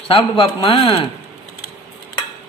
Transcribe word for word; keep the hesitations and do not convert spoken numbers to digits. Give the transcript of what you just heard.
சாப்பிட்டு பார்ப்போமா?